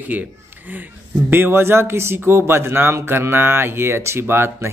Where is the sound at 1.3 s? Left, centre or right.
Right.